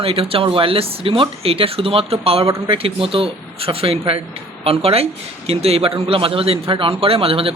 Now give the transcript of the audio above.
এটা হচ্ছে আমার ওয়্যারলেস রিমোট। এইটা শুধুমাত্র পাওয়ার বাটনটাই ঠিকমতো সবসময় ইনফ্রারেড অন করাই, কিন্তু এই বাটনগুলো মাঝে মাঝে ইনফ্রারেড অন করে, মাঝে মাঝে।